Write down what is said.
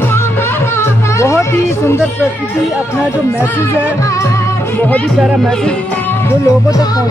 बहुत ही सुंदर प्रस्तुति, अपना जो मैसेज है बहुत ही प्यारा मैसेज जो लोगों तक।